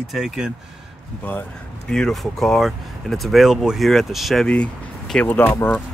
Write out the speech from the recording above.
Taken, but beautiful car, and it's available here at the Chevy Cable Dahmer.